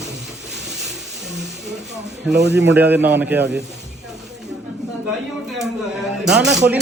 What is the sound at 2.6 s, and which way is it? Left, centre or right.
Speech, centre.